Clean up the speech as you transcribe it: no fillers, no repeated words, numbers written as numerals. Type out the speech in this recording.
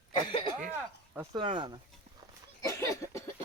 వస్తున్నాను అన్న.